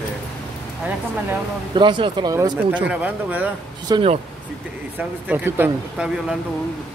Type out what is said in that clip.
Déjame le hablo ahorita. Gracias, te lo agradezco mucho. Me está grabando, ¿verdad? Sí, señor. Y sabe usted que está violando un...